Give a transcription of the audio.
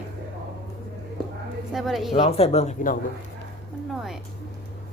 ใส่บ่ได้อี ลองใส่เบิ้งให้พี่น้องเบิ้ง มันหน่อย